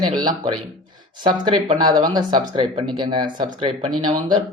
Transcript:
பிரச்சனைகள்லாம் குறையும். சப்ஸ்கிரைப் பண்ணாதவங்க சப்ஸ்கிரைப் பண்ணிக்கோங்க. சப்ஸ்கிரைப் பண்ணினவங்க.